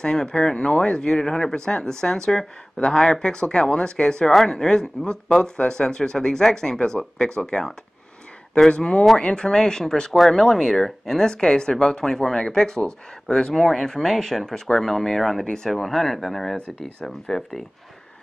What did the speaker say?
Same apparent noise viewed at 100%. The sensor with a higher pixel count. Well, in this case, there isn't. Both sensors have the exact same pixel count. There's more information per square millimeter. In this case, they're both 24 megapixels, but there's more information per square millimeter on the D7100 than there is the D750.